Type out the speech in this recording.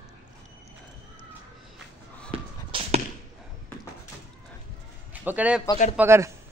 पकड़े, पकड़ पकड़।